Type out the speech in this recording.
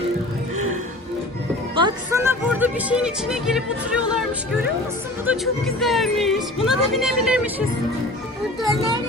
Baksana, burada bir şeyin içine girip oturuyorlarmış, görüyor musun? Bu da çok güzelmiş. Buna da binebilirmişiz. Bu döner.